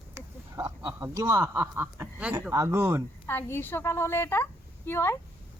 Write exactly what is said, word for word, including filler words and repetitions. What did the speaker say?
কি মা, একদম। আগুন। আর গ্রীষ্মকাল হলে এটা কি হয়?